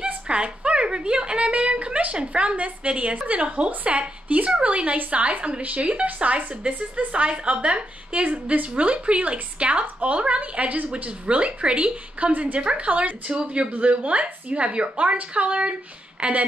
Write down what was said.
This product for a review, and I may earn commission from this video. It comes in a whole set. These are really nice size. I'm going to show you their size. So this is the size of them. There's this really pretty like scallops all around the edges, which is really pretty. Comes in different colors. Two of your blue ones. You have your orange colored, and then